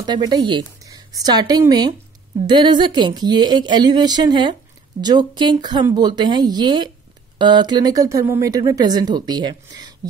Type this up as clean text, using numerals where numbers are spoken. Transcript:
होता है बेटा ये स्टार्टिंग में there is a kink, ये एक एलिवेशन है जो किंक हम बोलते हैं, ये क्लिनिकल थर्मोमीटर में प्रेजेंट होती है।